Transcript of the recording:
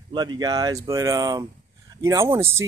Love you guys, but you know, I want to see.